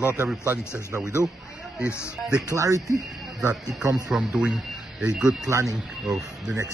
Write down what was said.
Not every planning session that we do is the clarity that it comes from doing a good planning of the next.